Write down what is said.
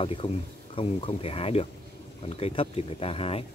Thì không thể hái được, còn cây thấp thì người ta hái.